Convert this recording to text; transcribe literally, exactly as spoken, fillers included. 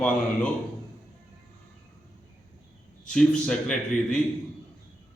పాలనలో చీఫ్ సెక్రటరీది.